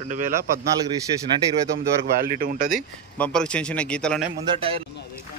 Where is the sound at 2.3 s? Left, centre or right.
Right.